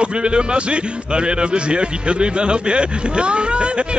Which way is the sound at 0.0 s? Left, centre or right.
Right.